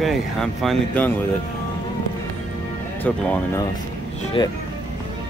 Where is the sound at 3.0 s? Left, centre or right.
Centre.